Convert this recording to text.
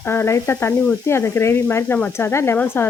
லைட்டாக தண்ணி ஊற்றி அதை கிரேவி மாதிரி நம்ம வச்சா தான் லெமன் சாதம்.